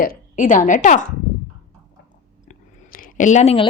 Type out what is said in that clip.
ഇതാണ് കേട്ടോ. എല്ലാം നിങ്ങൾ.